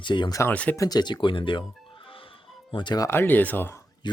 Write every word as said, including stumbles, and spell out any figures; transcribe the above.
이제 영상을 세 편째 찍고 있는데요. 어, 제가 알리에서.